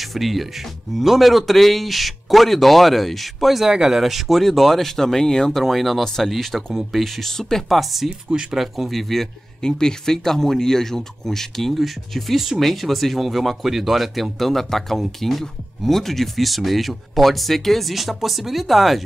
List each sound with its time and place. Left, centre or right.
0.1 s speech: centre
3.7 s speech: centre
4.0 s speech: centre
5.6 s speech: centre
8.3 s speech: right
8.5 s speech: centre